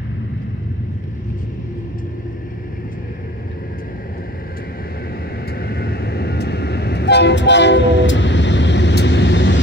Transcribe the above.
(no speech)